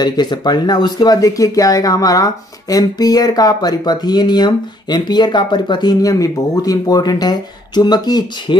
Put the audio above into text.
तरीके से पढ़ लेना। उसके बाद देखिए क्या आएगा हमारा एम्पियर का परिपथीय नियम। एम्पियर का परिपथीय नियम भी बहुत ही इंपॉर्टेंट है। चुंबकीय क्षेत्र।